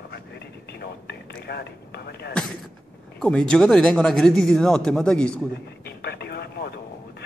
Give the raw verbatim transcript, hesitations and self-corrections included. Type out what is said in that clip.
Aggrediti di notte, legati, imbavagliati. Come i giocatori vengono aggrediti di notte? Ma da chi, scusa? In particolar modo.